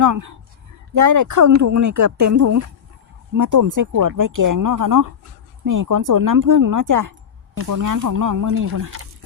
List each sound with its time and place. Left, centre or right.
0.0 s speech: right